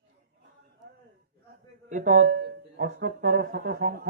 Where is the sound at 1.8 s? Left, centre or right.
Right.